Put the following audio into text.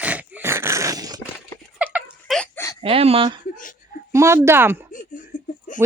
Ема. Мадам.